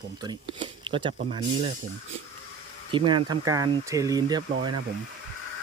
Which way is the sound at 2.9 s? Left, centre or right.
Centre.